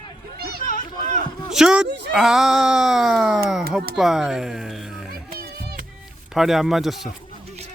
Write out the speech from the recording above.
슛! 아, 헛발. 발이 안 맞았어.